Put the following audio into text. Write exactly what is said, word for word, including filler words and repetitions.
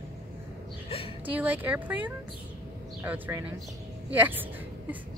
Do you like airplanes? Oh, it's raining. Yes.